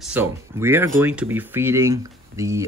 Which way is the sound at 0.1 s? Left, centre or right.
Centre.